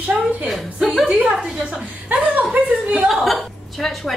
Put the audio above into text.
Showed him, so you do have to dress up. That is what pisses me off. Church wedding.